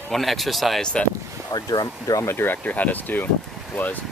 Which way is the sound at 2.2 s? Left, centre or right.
Left.